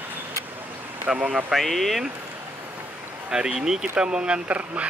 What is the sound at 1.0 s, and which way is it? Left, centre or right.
Speech, right.